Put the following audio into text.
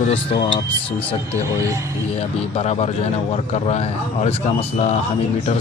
दोस्तों आप सुन सकते हो ये अभी बराबर जो है ना वर्क कर रहा है और इसका मसला हमें मीटर।